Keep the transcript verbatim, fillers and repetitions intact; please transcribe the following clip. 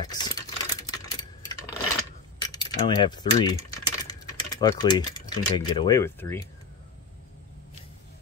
I only have three. Luckily, I think I can get away with three.